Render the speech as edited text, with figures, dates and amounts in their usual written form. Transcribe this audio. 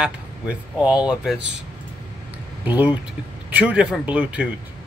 With all of its two different Bluetooth.